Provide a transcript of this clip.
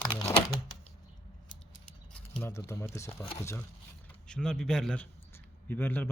Bunlar da domates ve patlıcan. Şunlar biberler. Biberler.